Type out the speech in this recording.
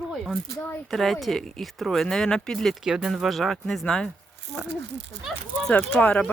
Он Да, їх третій, їх троє. Навірно, підлітки, один вожак, не знаю. Може, не бити. Це пара.